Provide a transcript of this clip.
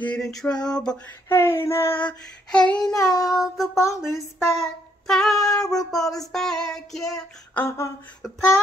Get in trouble. Hey now, the ball is back. Powerball is back, yeah. The